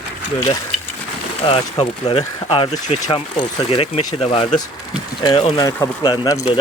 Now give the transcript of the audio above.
Böyle ağaç kabukları, ardıç ve çam olsa gerek, meşe de vardır. Onların kabuklarından böyle.